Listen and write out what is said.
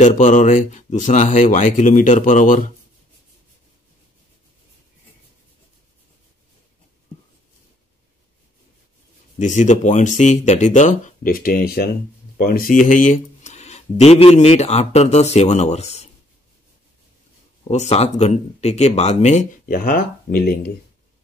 Per hour है, दूसरा है y kilometre per hour. This is the point C, that is the destination point C है ये। They will meet after the 7 hours, वो 7 घंटे के बाद में यहाँ मिलेंगे।